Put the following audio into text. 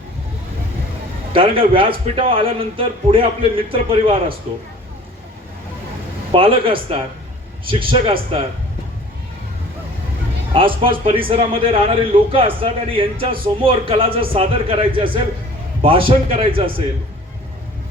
कारण का व्यासपीठावर आल्यानंतर पुढे आपले मित्रपरिवार असतो, पालक असतात, शिक्षक असतात, आसपास परिसरामध्ये राहणारे लोक असतात आणि यांच्या समोर कला जर सादर करायची असेल, भाषण करायचं असेल.